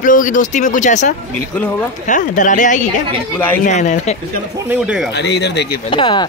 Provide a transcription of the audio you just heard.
लोगों की दोस्ती में कुछ ऐसा? बिल्कुल होगा। हाँ, दरारें आएगी क्या? बिल्कुल आएगी। नहीं नहीं नहीं, इसका फोन नहीं उठेगा। अरे इधर देखिए पहले। हाँ।